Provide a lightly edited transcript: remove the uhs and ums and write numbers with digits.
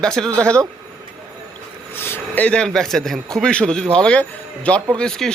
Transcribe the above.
Back সাইডটা দেখা দাও। এই দেখেন ব্যাক সাইড দেখেন, খুবই সুন্দর। যদি ভালো লাগে ঝটপট স্ক্রিন।